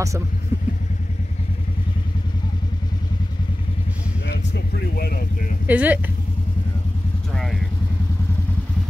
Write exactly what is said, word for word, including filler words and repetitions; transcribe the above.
Awesome. Yeah, it's still pretty wet out there. Is it? Yeah, it's drying.